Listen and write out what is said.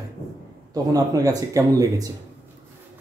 তখন আপনার কাছে কেমন লেগেছে?